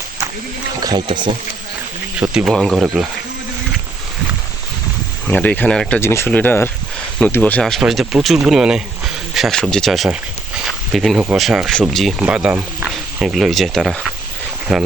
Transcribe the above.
খাইতেছে, সত্যি ভয়ঙ্কর এগুলো। আর এখানে আরেকটা জিনিস হলো, এটার নদী বসে আশপাশ দিয়ে প্রচুর পরিমাণে শাকসবজি চাষ হয়, বিভিন্ন শাক সবজি, বাদাম, এগুলো এই যে তারা।